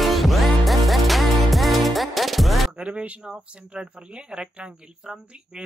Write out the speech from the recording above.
Derivation of centroid for a rectangle from the